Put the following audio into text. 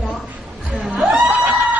ค่ะ